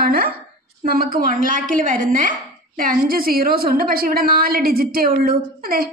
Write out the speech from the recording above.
ആണ് നമുക്ക് 1 ലാക്കിൽ വരുന്നത്. 5 സീറോസ് ഉണ്ട്, പക്ഷെ ഇവിടെ 4 ഡിജിറ്റേ ഉള്ളൂ. അതെ.